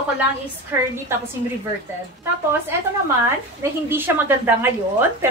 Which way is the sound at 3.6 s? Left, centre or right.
Centre.